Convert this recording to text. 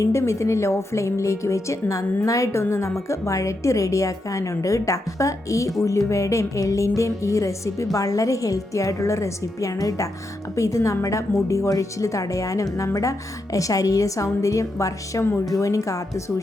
വീണ്ടും ഇതിന് ലോ ഫ്ലെയിമിലേക്ക് വെച്ച് നന്നായിട്ടൊന്ന് നമുക്ക് വഴറ്റി റെഡിയാക്കാനുണ്ട് കേട്ടോ. അപ്പോൾ ഈ ഉലുവയുടെയും എള്ളിന്റെയും ഈ റെസിപ്പി വളരെ ഹെൽത്തി ആയിട്ടുള്ള റെസിപ്പിയാണ് കേട്ടോ. അപ്പോൾ ഇത് നമ്മുടെ മുടി കൊഴിച്ചിൽ തടയാനും നമ്മുടെ ശരീര സൗന്ദര്യം വർഷം മുഴുവനും കാത്തു.